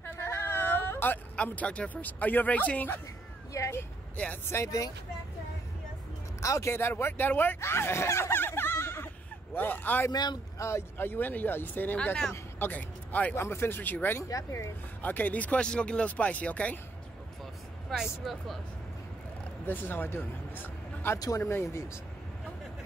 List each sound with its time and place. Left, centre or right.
0.0 s whimper: left
1.3 s speech: centre
3.5 s speech: left
4.6 s speech: left
6.4 s speech: left
6.7 s speech: left
10.1 s speech: left
10.6 s speech: left
11.0 s speech: left
13.4 s speech: left
14.3 s speech: left
15.0 s speech: left
17.9 s speech: centre
19.6 s speech: left